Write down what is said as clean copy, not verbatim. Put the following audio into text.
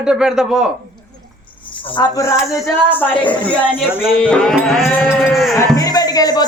పెడతా పో. అప్పుడు రాజు భార్య అని చెప్పి బయటికి వెళ్ళిపోతా.